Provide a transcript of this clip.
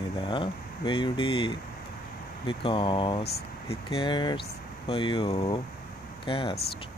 మీద వేయుడి. Because he cares for you. Cast.